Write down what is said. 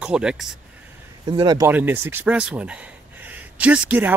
Codex, and then I bought a NIS Express one. Just get out.